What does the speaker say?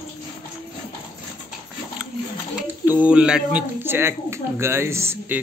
तो let me check guys.